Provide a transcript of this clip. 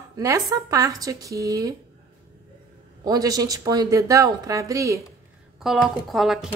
Nessa parte aqui, onde a gente põe o dedão pra abrir, coloco cola